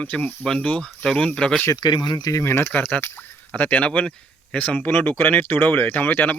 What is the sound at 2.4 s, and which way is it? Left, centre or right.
Speech, left.